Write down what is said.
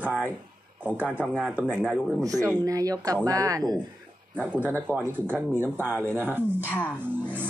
ท้ายของการทำงานตำแหน่งนายกรัฐมนตรี ส่งนายกกลับบ้าน ของนายกตู่นะคุณธนกรนี่ถึงขั้นมีน้ำตาเลยนะฮะ ค่ะ